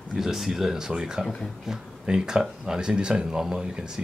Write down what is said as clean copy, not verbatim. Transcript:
Use a scissor and slowly cut. Okay. Then you cut. Now you see this one is normal, you can see.